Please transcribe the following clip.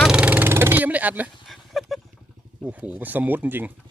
เมื่อกี้ยังไม่ได้อัดเลย โอ้โห smooth จริง